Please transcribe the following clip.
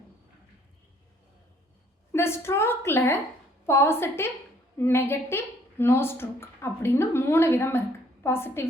இந்த ஸ்ட்ரோக்கில் positive, negative, no stroke அப்படின்னு மூணு விதம் இருக்குது. பாசிட்டிவ்.